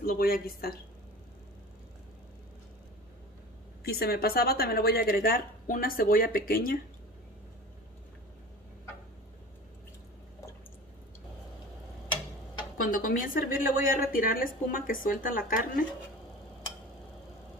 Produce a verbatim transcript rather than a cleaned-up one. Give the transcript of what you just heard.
Lo voy a guisar. Y se me pasaba, también le voy a agregar una cebolla pequeña. Cuando comience a hervir le voy a retirar la espuma que suelta la carne.